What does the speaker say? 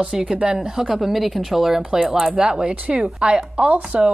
So you could then hook up a MIDI controller and play it live that way too. I also